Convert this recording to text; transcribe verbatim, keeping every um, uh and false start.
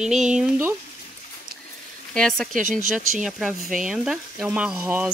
Lindo. Essa aqui a gente já tinha para venda, é uma rosa.